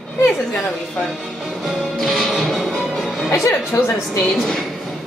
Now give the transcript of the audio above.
This is gonna be fun. I should have chosen a stage.